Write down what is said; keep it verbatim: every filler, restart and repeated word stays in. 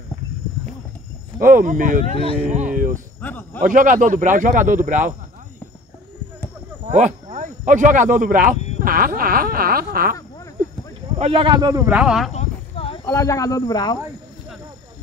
Oh, meu Deus. Ó o jogador do Brau, o jogador do Brau. Ó, ó o jogador do Brau. Ah, ah, ah, ah. Ó o jogador do Brau, ó. Olha lá o jogador do Brau.